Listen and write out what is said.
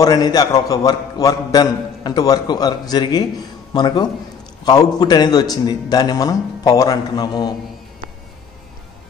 అనేది అక్కడ ఒక వర్క్ డన్ అంటే వర్క్ జరిగి మనకు ఒక అవుట్పుట్ అనేది వచ్చింది, దాన్ని మనం పవర్ అంటున్నాము.